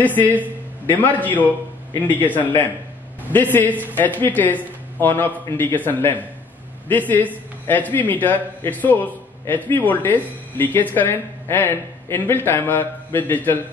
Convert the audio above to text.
This is dimmer 0 indication lamp. This is HV test on off indication lamp. This is HV meter. It shows HV voltage, leakage current and inbuilt timer with digital